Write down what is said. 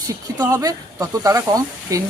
শিক্ষিত হবে তত তারা কম পেন।